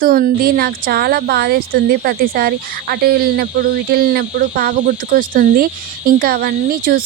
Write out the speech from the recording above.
ఉంది. నాకు చాలా బాధేస్తుంది. ప్రతిసారి అటు వెళ్ళినప్పుడు ఇటు వెళ్ళినప్పుడు పాప గుర్తుకొస్తుంది. ఇంకా అవన్నీ.